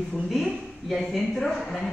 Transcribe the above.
Difundir, y hay centros. El año